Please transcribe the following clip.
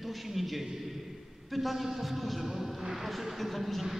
To się nie dzieje. Pytanie powtórzę, bo troszeczkę za dużo.